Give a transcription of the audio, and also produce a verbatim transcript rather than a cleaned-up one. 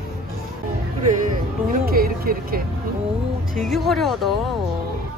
그래. 이렇게 이렇게 이렇게. 오, 되게 화려하다.